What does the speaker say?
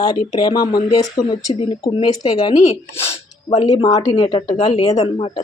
ప్రేమ మందేసుకొని వచ్చి దీన్ని కుమ్మేస్తే కానీ వల్లి మాటినేటట్టుగా లేదనమాట.